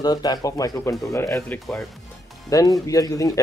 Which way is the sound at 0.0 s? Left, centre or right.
Centre.